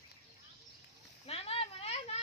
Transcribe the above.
Nan ơi, ꞌmá đé, Nan.